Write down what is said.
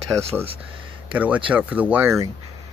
Teslas. Got to watch out for the wiring.